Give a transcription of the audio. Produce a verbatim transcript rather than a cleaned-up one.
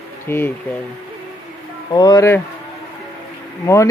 ठीक है। और मोनी।